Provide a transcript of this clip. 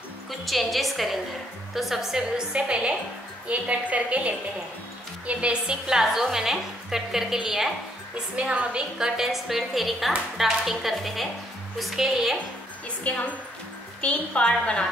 कुछ चेंजेस करेंगे। तो सबसे उससे पहले ये कट करके लेते हैं। ये बेसिक प्लाजो मैंने कट करके लिया है। इसमें हम अभी cut and spread theory का ड्राफ्टिंग करते हैं। उसके लिए इसके हम 3 पार्ट बना।